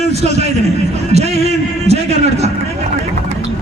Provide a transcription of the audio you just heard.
ವಿನಂತಿಸ್ಕೊಳ್ತಾ ಇದ್ದೀನಿ. ಜೈ ಹಿಂದ್, ಜೈ ಕರ್ನಾಟಕ.